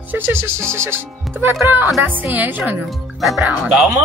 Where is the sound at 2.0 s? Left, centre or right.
Right.